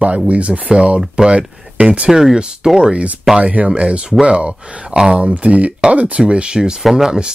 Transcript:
by Wiesenfeld, but interior stories by him as well. The other two issues, if I'm not mistaken,